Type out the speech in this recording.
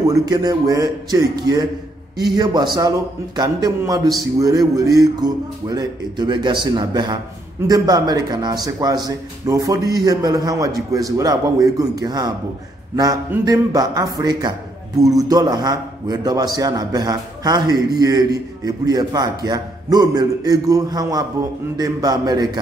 Were kene wee chekie ihe gbasara ka ndị mmadụ si were ego were edobegasị na be ha. Ndị mba Amerịka na-asịkwazị na ụfọdụ ihe mere ha nwa jikwezi were agbanwe ego nke ha bụ na ndị mba Afrịka buru dọla ha wee dọbasịa na be ha, ha eri ya eri, eburu ya paakị ya, na omere ego ha nwa bụ ndị mba Amerịka.